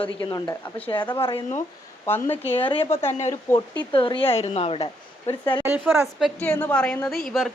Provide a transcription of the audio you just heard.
ചോദിക്കുന്നുണ്ട്. അപ്പോൾ ശ്വേത പറയുന്നു, വന്ന് കയറിയപ്പോൾ തന്നെ ഒരു പൊട്ടിത്തെറിയായിരുന്നു അവിടെ. ഒരു സെൽഫ് റെസ്പെക്റ്റ് എന്ന് പറയുന്നത് ഇവർക്ക്.